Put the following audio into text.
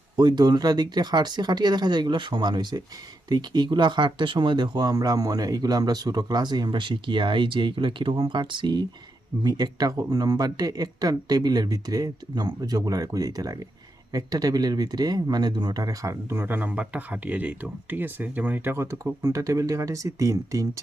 ওই দোনোটা দিক দিয়ে খাটছি, খাটিয়ে দেখা যায় এগুলো সমান হয়েছে। তো এইগুলা খাটতে সময় দেখো আমরা মনে এইগুলো আমরা ছোটো ক্লাসে আমরা শিখিয়া এই যে এইগুলো কীরকম কাটছি, একটা নাম্বারটে একটা টেবিলের ভিতরে যেগুলা রেখে যাইতে লাগে, একটা টেবিলের ভিতরে মানে দুটোটা নাম্বারটা খাটিয়ে যাইতো, ঠিক আছে। যেমন এটা কত, কোনটা টেবিল দিয়ে খাটিয়েছি, 3 3।